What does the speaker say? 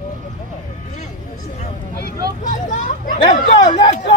Let's go, let's go.